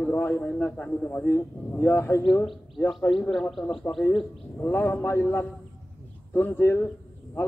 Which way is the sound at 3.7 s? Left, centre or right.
Centre.